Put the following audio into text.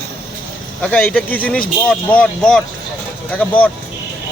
কাকা, এটা কি জিনিস? বট বট বট কাকা, বট।